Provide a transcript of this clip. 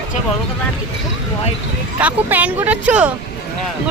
কাকু প্যান্ট গোটাচ্ছ?